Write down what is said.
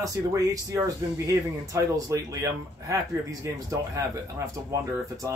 Honestly, the way HDR has been behaving in titles lately, I'm happier these games don't have it. I don't have to wonder if it's on.